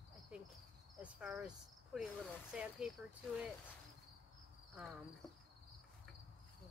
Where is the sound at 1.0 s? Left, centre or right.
Centre.